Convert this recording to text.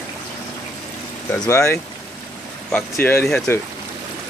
That's why bacteria they have to.